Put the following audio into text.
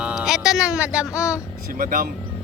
Eto nang Madam O. Si Madam.